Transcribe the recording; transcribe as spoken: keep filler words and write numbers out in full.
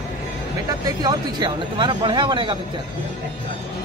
बेटा देखिए और पीछे आओ ना, तुम्हारा बढ़िया बनेगा पिक्चर।